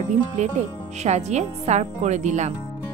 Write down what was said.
Serving প্লেটে সাজিয়ে serve করে দিলাম।